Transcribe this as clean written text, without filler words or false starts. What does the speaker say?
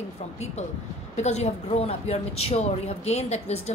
from people because you have grown up, you are mature, you have gained that wisdom.